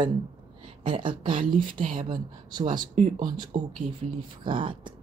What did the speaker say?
En elkaar lief te hebben zoals u ons ook heeft lief gehad.